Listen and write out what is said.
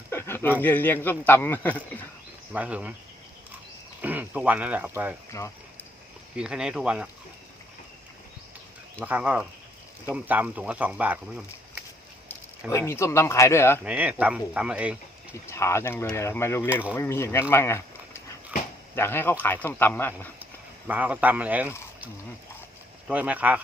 โรงเรียนเลี้ยงส้มตำ หมายถึง ทุกวันนั่นแหละเอาไป เนาะ กินแค่นี้ทุกวันอ่ะ บางครั้งก็ ส้มตำถุงละ2 บาทคุณผู้ชม เฮ้ยมีส้มตำขายด้วยเหรอ นี่ตำ โอ้โห ตำมาเอง อิจฉาจังเลยอะทำไมโรงเรียนผมไม่มีอย่างนั้นบ้างอะ อยากให้เขาขายส้มตำมากนะ บางครั้งก็ตำมันเอง ช่วยแม่ค้า